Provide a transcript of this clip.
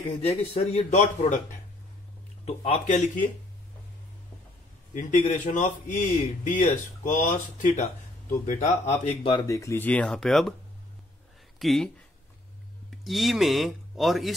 कह दिया कि सर ये डॉट प्रोडक्ट है, तो आप क्या लिखिए, integration of E ds cos theta. तो बेटा आप एक बार देख लीजिए यहां पे अब कि ई में और इस।